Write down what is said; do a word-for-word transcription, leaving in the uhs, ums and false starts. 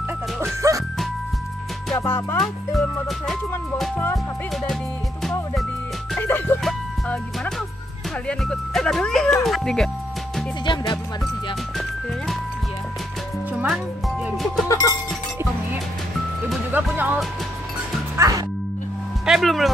Eh, taruh. Gak apa-apa, eh, motor saya cuman bocor, tapi udah di itu kok udah di eh taruh. Eh, gimana kalau kalian ikut? Eh, taruh. Tiga. Sejam dah, belum ada sejam. Kayaknya. Iya. Cuman ya gitu. Umi, ibu juga punya ol- ah. Eh belum belum.